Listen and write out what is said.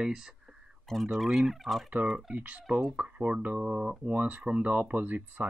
Place on the rim after each spoke for the ones from the opposite side.